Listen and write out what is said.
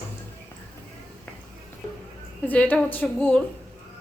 যে এটা হচ্ছে গুড়।